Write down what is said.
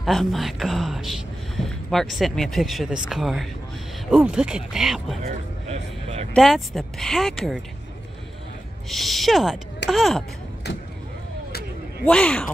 Oh my gosh. Mark sent me a picture of this car. Ooh, look at that one. That's the Packard. Shut up. Wow.